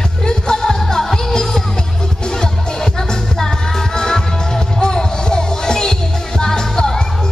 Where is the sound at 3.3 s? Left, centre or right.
Centre.